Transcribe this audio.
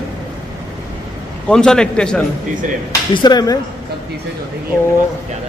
कौन सा लैक्टेशन? तीसरे में। तीसरे में? सब तीसरे चौथे की।